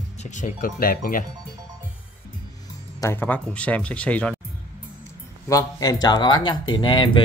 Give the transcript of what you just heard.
Sexy cực đẹp luôn nha. Đây các bác cùng xem sexy đó. Vâng, em chào các bác nhé. Thì nay em về.